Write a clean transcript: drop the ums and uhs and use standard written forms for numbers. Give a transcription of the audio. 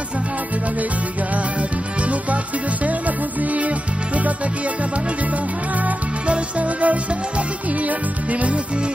No quarto que deixei na cozinha, no café que acabaram de torrar, não deixei da biquinha, de manhãzinha.